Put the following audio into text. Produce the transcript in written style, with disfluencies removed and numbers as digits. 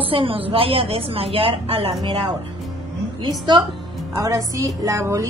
No se nos vaya a desmayar a la mera hora. ¿Listo? Ahora sí, la bolita.